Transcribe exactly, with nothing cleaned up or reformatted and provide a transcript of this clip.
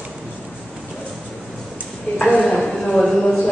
Iqela.